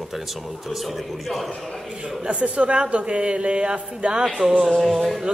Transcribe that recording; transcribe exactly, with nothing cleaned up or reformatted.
Affrontare insomma tutte le sfide politiche. L'assessorato che le ha affidato lo